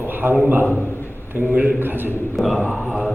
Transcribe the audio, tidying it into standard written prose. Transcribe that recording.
항만 등을 가진.